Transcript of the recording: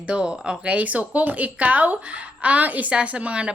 Okay? So, kung ikaw ang isa sa mga